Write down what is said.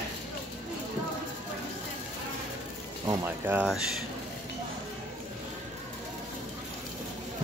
Oh my gosh.